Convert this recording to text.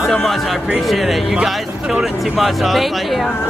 So much, I appreciate it. You guys killed it too much. I was like, Thank you.